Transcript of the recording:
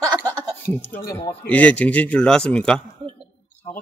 그런 게 뭐가 필요해. 이제 정신줄 놨습니까?